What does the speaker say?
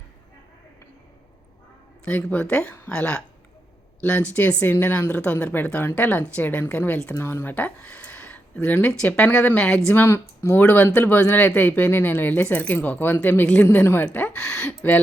లేకపోతే అలా లంచ్ చేసేయండి అని అందరూ తొందర పెడతా ఉంటే లంచ్ చేయడానికని వెళ్తున్నాం అనమాట. ఎందుకంటే చెప్పాను కదా, మ్యాక్సిమం 3 వంతులు భోజనాలు అయితే అయిపోయినాయి. నేను వెళ్ళేసరికి ఇంకొక వంతే మిగిలిందనమాట.